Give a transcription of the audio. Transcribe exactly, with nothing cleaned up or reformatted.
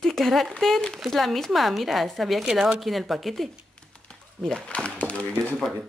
Este carácter es la misma, mira, se había quedado aquí en el paquete. Mira. Lo que quieres es el paquete.